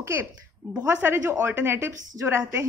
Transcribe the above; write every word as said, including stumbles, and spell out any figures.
Okay, बहुत सारे जो ऑल्टरनेटिव्स जो रहते हैं।